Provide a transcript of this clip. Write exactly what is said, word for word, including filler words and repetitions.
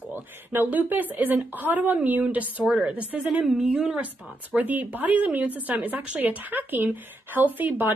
Now, lupus is an autoimmune disorder. This is an immune response where the body's immune system is actually attacking healthy body